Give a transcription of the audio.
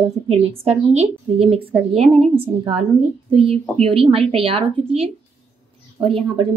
से फिर मिक्स कर लूँगी। तो ये मिक्स कर लिया है मैंने, इसे निकाल लूँगी। तो ये प्योरी हमारी तैयार हो चुकी है। और यहाँ पर जो